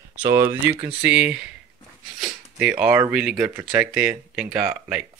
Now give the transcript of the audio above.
So as you can see, they are really good protected. They got like